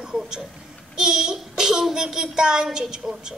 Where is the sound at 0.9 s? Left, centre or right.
Centre.